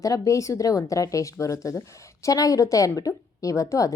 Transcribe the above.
ಬೇಯಿಸಿದ್ರೆ ಒಂಥರ ಟೇಸ್ಟ್ ಬರುತ್ತದು, ಚೆನ್ನಾಗಿರುತ್ತೆ ಅಂದ್ಬಿಟ್ಟು ಇವತ್ತು ಅದು.